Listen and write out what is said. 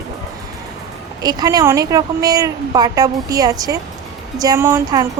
এখানে অনেক রকমের বাটাবুটি আছে, যেমন।